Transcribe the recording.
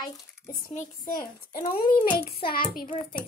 This makes sounds. It only makes a happy birthday.